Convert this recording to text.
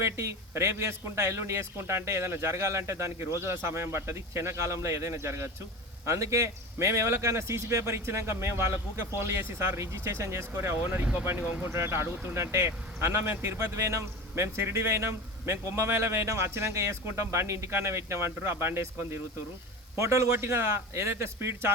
పెట్టి రేపు చేసుకుంటా ఎల్లుండి చేసుకుంటా అంటే ఏదైనా జరగాలంటే దానికి రోజుల సమయం పట్టది, క్షణకాలంలో ఏదైనా జరగచ్చు. అందుకే మేము ఎవరికైనా సీసీ పేపర్ ఇచ్చినాక మేము వాళ్ళకు ఊకే ఫోన్లు చేసి సార్ రిజిస్ట్రేషన్ చేసుకోరి, ఆ ఓనర్ ఇంకో బండి కొనుక్కుంటాడంటే అడుగుతుండంటే, అన్న మేము తిరుపతి పోయినాం, మేము షిరిడి పోయినాం, మేము కుంభమేళ పోయినాం, వచ్చినాక వేసుకుంటాం, బండి ఇంటికన్నా పెట్టినాం అంటారు. ఆ బండి వేసుకొని తిరుగుతుర్రు. ఫోటోలు కొట్టిన ఏదైతే స్పీడ్.